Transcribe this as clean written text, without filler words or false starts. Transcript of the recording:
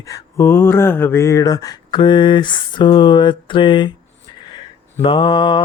ഉറവിടം ക്രിസ്തുവത്രേ.